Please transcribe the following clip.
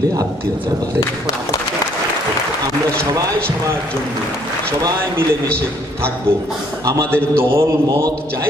আত্মীয়তা বাড়ে। আমরা সবাই সবার জন্য সবাই মিলেমিশে থাকবো। আমাদের দল মত যাই।